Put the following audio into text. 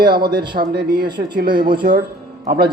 আমাদের সামনে নিয়ে এসেছিল এবছর। আমরা।